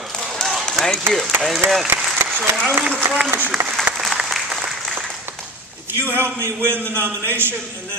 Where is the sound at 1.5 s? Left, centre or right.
Centre.